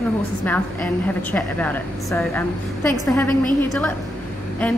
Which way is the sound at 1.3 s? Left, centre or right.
Centre.